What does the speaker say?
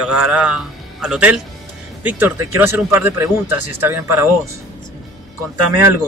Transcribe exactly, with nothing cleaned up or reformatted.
Llegar a, al hotel. Víctor, te quiero hacer un par de preguntas, si está bien para vos. Contame algo.